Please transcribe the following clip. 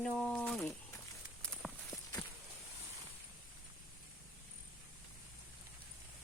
น้อย